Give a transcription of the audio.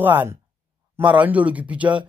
Gana mara njalo ke pitša.